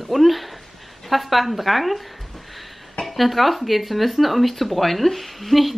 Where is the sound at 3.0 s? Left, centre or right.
Centre.